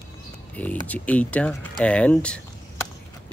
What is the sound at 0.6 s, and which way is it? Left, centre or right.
Speech, centre.